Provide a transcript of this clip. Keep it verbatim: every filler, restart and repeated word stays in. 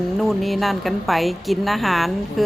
นู่นนี่นั่นกันไปกินอาหารคือ